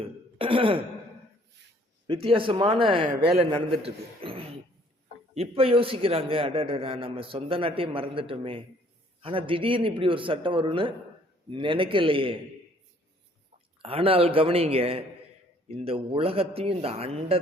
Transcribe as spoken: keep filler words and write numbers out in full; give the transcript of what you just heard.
வித்தியாசமான வேலை நடந்துட்டு இருக்கு. இப்ப யோசிக்கிறாங்க, அடடடா நம்ம சொந்த நாட்டையே மறந்துட்டோமே, ஆனா திடீர்னு இப்படி ஒரு சட்டம் வரும்னு நினைக்கலையே. ஆனால் கவனிங்க, இந்த உலகத்தையும் இந்த அண்ட.